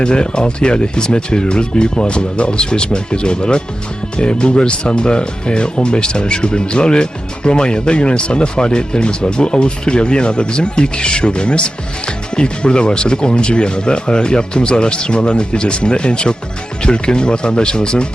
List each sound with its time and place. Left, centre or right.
0.0 s speech: left